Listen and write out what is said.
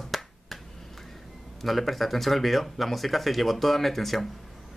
No le presté atención al video, la música se llevó toda mi atención.